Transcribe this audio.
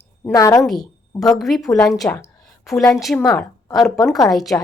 नारंगी भगवी फुलांची माळ अर्पण करायची आहे.